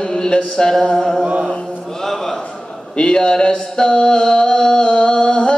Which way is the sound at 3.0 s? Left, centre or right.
Left.